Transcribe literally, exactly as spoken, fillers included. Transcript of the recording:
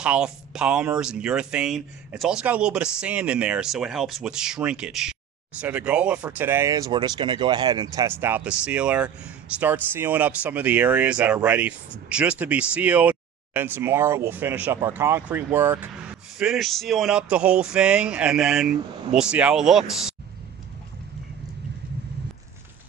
poly polymers and urethane. It's also got a little bit of sand in there, so it helps with shrinkage. So the goal for today is we're just gonna go ahead and test out the sealer, start sealing up some of the areas that are ready just to be sealed. And tomorrow we'll finish up our concrete work, finish sealing up the whole thing, and then we'll see how it looks.